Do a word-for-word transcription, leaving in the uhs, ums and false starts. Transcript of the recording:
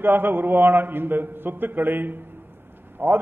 உருவான இந்த சொத்துக்களை.